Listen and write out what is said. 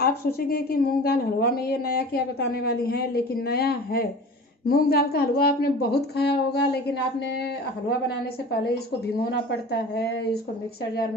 आप सोचेंगे कि मूंग दाल हलवा में ये नया क्या बताने वाली हैं, लेकिन नया है। मूंग दाल का हलवा आपने बहुत खाया होगा, लेकिन आपने हलवा बनाने से पहले इसको भिगोना पड़ता है, इसको मिक्सर जार।